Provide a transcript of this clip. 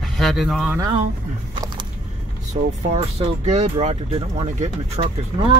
Heading on out. So far, so good. Roger didn't want to get in the truck as normal.